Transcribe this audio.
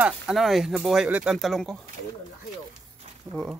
Ano eh, nabuhay ulit ang talong ko. Ayun, ang laki oh. Oo.